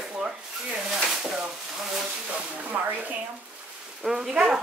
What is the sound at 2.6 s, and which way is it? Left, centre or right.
Speech, right.